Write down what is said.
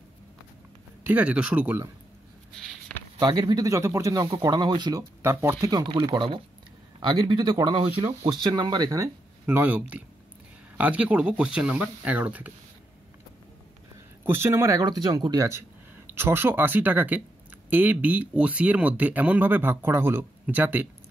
ঠিক আছে, তো শুরু করলাম। তো আগের ভিডিওতে যত পর্যন্ত অঙ্ক করানো হয়েছিল তারপর থেকে অঙ্কগুলি করাবো। আগের ভিডিওতে করানো হয়েছিল কোশ্চেন নাম্বার এখানে 9 অবধি, আজকে করব কোশ্চেন নাম্বার 11 থেকে। কোশ্চেন নাম্বার 11-তে যে অঙ্কটি আছে, 680 টাকাকে এ, বি ও সি এর মধ্যে এমনভাবে ভাগ করা হলো যাতে